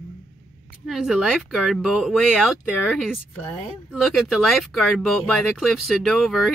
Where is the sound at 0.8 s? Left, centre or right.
Centre.